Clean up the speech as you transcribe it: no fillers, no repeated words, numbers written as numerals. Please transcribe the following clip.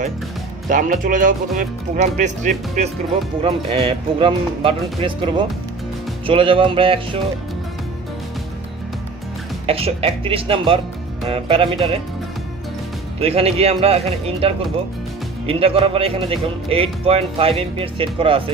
তো আমরা চলে যাব প্রথমে প্রোগ্রাম প্রেস করব, programme button press করব। চলে যাব আমরা 131 নাম্বার প্যারামিটারে। তো এখানে গিয়ে আমরা এখানে এন্টার করব। এন্টার করার পরে এখানে দেখুন 8.5 এম্পিয়ার সেট করা আছে।